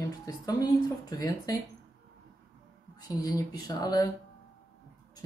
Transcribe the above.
Nie wiem, czy to jest 100 ml, czy więcej. Się nigdzie nie pisze, ale... Czy